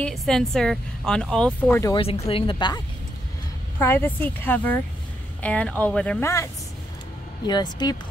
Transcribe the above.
Sensor on all four doors, including the back. Privacy cover and all-weather mats. USB